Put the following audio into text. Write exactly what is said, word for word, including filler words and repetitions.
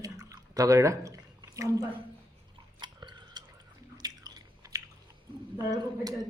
তরকারিটা? বাম্পার। দাঁড়াল খাইতে।